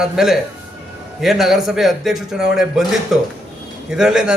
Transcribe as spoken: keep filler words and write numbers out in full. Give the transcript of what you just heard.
ಆದಮೇಲೆ ಏನು ನಗರಸಭೆ ಅಧ್ಯಕ್ಷ ಚುನಾವಣೆ ಬಂದಿತ್ತು, ಇದರಲ್ಲಿ.